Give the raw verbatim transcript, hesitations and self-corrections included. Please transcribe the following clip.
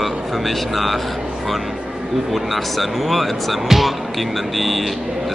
Für mich nach von Ubud nach Sanur. In Sanur ging dann die,